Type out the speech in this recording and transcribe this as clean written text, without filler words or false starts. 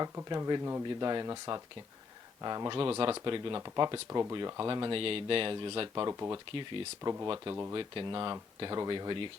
Бо прям видно, об'їдає насадки. Можливо, зараз перейду на попапи, спробую, але в мене є ідея зв'язати пару поводків і спробувати ловити на тигровий горіх.